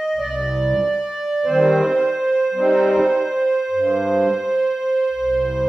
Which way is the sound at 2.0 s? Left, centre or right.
Centre.